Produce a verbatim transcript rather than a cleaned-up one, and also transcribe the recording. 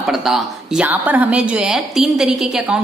पड़ता। यहाँ पर हमें जो है तीन तरीके के अकाउंट।